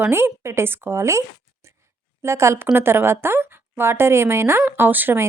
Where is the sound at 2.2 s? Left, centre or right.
Right.